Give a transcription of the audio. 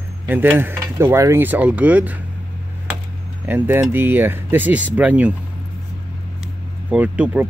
And then the wiring is all good. And then the this is brand new for two.